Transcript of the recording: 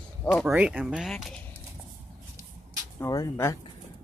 Alright, I'm back. Alright, I'm back.